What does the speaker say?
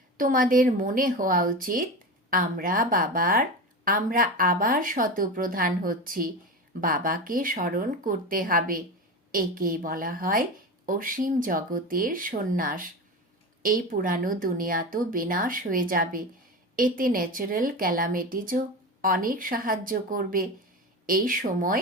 তোমাদের মনে হওয়া উচিত আমরা বাবার, আমরা আবার শতপ্রধান হচ্ছি, বাবাকে স্মরণ করতে হবে। একেই বলা হয় অসীম জগতের সন্ন্যাস। এই পুরানো দুনিয়া তো বিনাশ হয়ে যাবে, এতে ন্যাচারাল ক্যালামিটিজও অনেক সাহায্য করবে। এই সময়।